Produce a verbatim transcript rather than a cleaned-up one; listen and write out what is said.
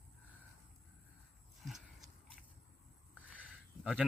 เราจะ